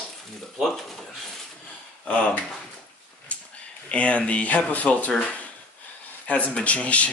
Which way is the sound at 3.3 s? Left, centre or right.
Left.